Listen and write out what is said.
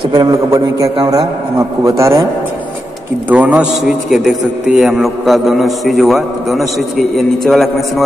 सबसे पहले हम लोग का बोर्ड में क्या काम रहा हम आपको बता रहे हैं कि दोनों स्विच के देख सकते हैं हम लोग का दोनों स्विच हुआ, तो दोनों स्विच के ये नीचे वाला कनेक्शन हुआ।